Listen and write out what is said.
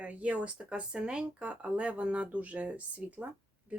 Є ось така синенька, але вона дуже світла.